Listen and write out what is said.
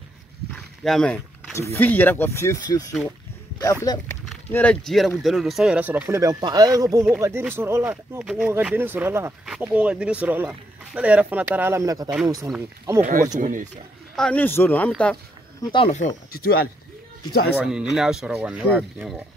I y'a mɛn? Ti f'i yɛrɛ kɔ fiyewu fiyewu fiyewu. Ya filɛ, ne yɛrɛ ji yɛrɛ kun dalen don sanu yɛrɛ sɔrɔ fo ne bɛ n pan. N ka bɔnbɔn ka denni sɔrɔ o la, n ka bɔnbɔn ka denni sɔrɔ o la, n ka bɔnbɔn ka denni sɔrɔ o la. N'ale yɛrɛ fana taara Ala minɛ ka taa n'o sanu ye, an b'o ko kɛ cogo di? Aa, ni zon don, an bɛ taa nɔfɛ o. A ti to hali, ti to hali. Ne kɔni ni ne y'a sɔrɔ kɔni, ne b'a bien kɔ.